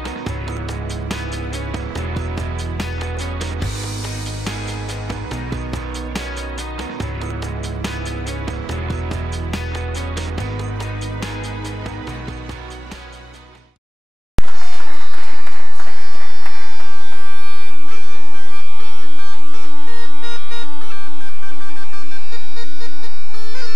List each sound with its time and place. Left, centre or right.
0.0 s music: centre
14.4 s music: centre